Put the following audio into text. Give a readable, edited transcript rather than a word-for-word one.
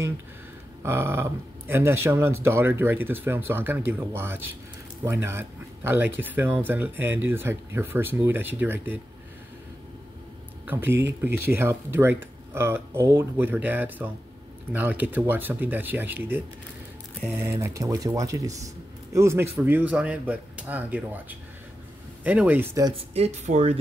M. Night Shyamalan's daughter directed this film, so I'm gonna give it a watch. Why not? I like his films, and this is her first movie that she directed completely, because she helped direct Old with her dad. So now I get to watch something that she actually did, and I can't wait to watch it. It was mixed reviews on it, but I'll give it a watch. Anyways, that's it for